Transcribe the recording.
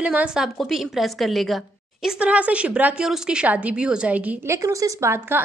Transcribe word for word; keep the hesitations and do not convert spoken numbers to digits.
सुलेमान साहब को भी इम्प्रेस कर लेगा। इस तरह से शिब्रा की और उसकी शादी भी हो जाएगी। लेकिन उसे इस बात का।